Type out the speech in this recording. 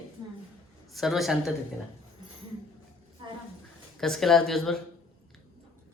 सर्व शांततेत केला. कसं केला आज दिवसभर?